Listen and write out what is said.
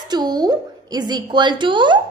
2 is equal to